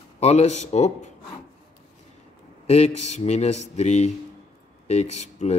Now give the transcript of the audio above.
Alles op x minus 3 x plus.